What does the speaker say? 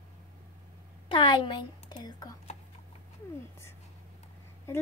Tajmeń tylko. Nic.